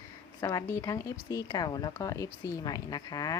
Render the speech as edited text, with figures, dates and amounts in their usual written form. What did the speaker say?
สวัสดีทั้ง FC เก่าแล้วก็ FC ใหม่นะคะ